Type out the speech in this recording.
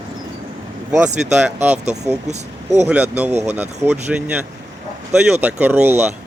Вас вітає Автофокус, огляд нового надходження. Toyota Corolla.